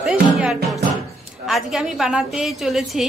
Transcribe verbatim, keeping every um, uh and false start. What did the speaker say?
Share করছি। আজকে আমি বানাতে চলেছি।